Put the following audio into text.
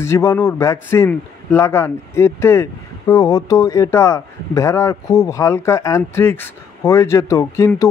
জীবাণুর ভ্যাকসিন লাগান। এতে হতো এটা ভেড়ার খুব হালকা অ্যানথ্রাক্স হয়ে যেত, কিন্তু।